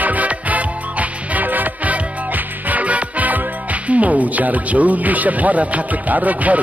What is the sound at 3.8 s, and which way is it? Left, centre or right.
Speech, right.